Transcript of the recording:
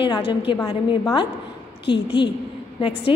राजम के बारे में बात की थी। नेक्स्ट।